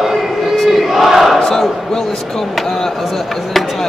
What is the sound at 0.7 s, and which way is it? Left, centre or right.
Speech, centre.